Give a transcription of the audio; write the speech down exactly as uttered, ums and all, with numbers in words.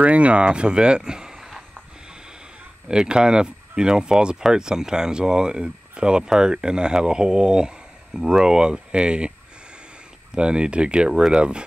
String off of it, it kind of, you know, falls apart sometimes. Well, it fell apart and I have a whole row of hay that I need to get rid of.